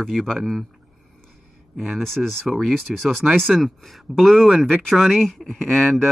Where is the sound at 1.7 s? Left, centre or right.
Centre.